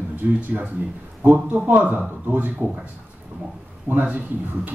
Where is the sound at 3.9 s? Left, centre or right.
Right.